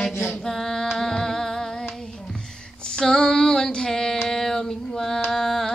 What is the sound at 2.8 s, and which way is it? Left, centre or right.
Female singing, centre.